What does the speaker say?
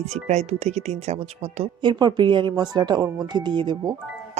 প্রায় 2 থেকে 3 চামচ মতো। এরপর বিরিয়ানি মশলাটা ওর মধ্যে দিয়ে দেবো।